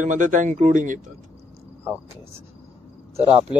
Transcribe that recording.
मध्ये त्या इन्क्लुडिंग येतात. ओके, तर आपले.